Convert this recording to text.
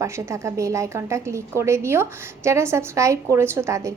পাশে থাকা বেল আইকনটা ক্লিক করে দিও। যারা সাবস্ক্রাইব করেছো তাদের।